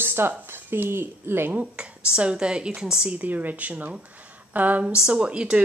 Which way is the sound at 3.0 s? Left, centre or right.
Right.